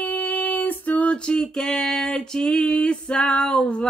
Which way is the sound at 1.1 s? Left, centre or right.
Left.